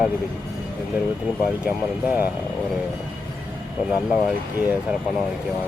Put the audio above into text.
அதிபதி எந்த விதத்திலும் பாதிக்காமல் இருந்தால் ஒரு ஒரு நல்ல வாழ்க்கையை, சிறப்பான வாழ்க்கையை வாழ.